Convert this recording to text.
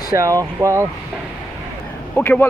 So, well, okay, well,